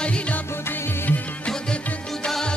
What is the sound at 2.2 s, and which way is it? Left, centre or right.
Music, centre.